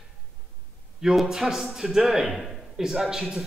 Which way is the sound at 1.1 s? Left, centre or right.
Centre.